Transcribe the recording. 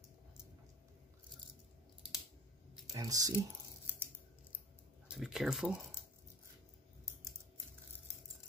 And see, have to be careful.